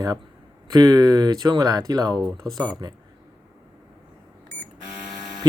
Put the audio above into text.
ครับ คือช่วงเวลาที่เราทดสอบเนี่ย